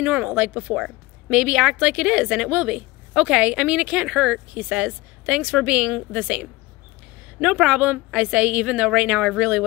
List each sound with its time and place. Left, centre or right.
0.0 s a woman's voice: right